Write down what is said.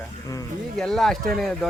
ಈಗೆಲ್ಲ ಅಷ್ಟೇನೆ.